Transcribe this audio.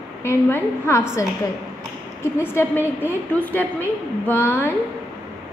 And 1 half circle. कितने step में लिखते हैं? 2 स्टेप में। 1।